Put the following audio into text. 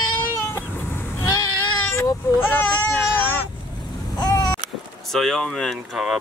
Opo, lapit na. So yo man,